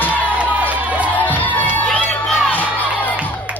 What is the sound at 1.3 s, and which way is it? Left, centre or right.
Crowd, left.